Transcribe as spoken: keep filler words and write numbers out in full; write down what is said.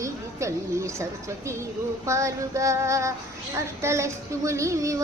తల్లి సరస్వతి రూపాలుగా అష్టలక్ష్ముని.